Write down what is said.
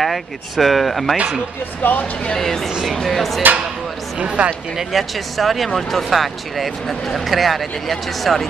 It's amazing. Infatti negli accessori è molto facile creare degli accessori.